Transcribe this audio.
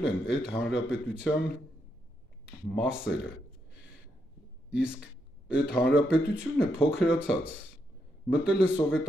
Են այդ հանրապետության մասերը։ Իսկ այդ հանրապետությունը փոքրացած մտել է սովետական։